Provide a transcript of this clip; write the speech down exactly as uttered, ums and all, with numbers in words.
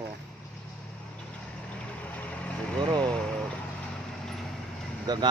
Siguro.